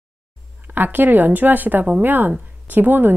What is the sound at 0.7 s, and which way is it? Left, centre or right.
Speech, right.